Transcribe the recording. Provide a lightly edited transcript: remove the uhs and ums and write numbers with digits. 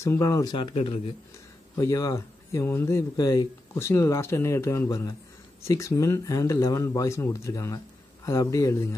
சிம்பிளான ஒரு ஷார்ட்கட் இருக்குது. ஓகேவா? இவங்க வந்து இப்போ கொஸ்டினில் லாஸ்ட்டாக என்ன கேட்டிருக்காங்கன்னு பாருங்கள். 6 men and 11 பாய்ஸ்னு கொடுத்துருக்காங்க. அதை அப்படியே எழுதுங்க.